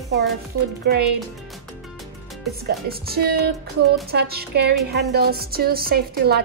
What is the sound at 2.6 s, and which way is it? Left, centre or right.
A woman's voice, right.